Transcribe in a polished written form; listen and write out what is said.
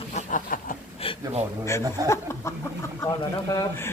อย่าบอกดูเลยนะ พอแล้วนะครับ